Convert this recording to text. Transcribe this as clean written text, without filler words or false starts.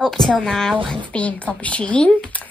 Up till now have been from Shein.